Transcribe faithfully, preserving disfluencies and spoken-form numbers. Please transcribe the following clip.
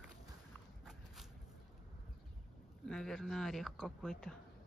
Наверное, орех какой-то.